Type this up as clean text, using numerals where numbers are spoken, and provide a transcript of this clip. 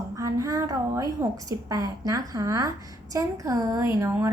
2568 นะคะ เช่นเคยน้อง